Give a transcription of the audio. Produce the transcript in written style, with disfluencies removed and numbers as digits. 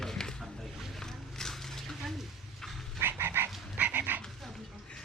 ไปไปไปไปไปไป